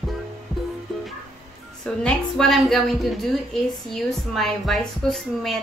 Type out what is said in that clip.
So next, what I'm going to do is use my Vice Cosmetics.